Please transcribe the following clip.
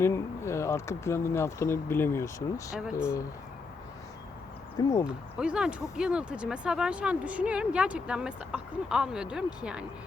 Arka planda ne yaptığını bilemiyorsunuz. Evet. Değil mi oğlum? O yüzden çok yanıltıcı. Mesela ben şu an düşünüyorum, gerçekten mesela aklım almıyor. Diyorum ki yani.